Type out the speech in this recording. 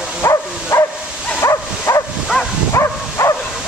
(no speech)